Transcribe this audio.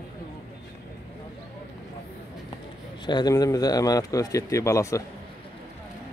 Şəhidimizin bizə əmanət qoyub getdiyi balası.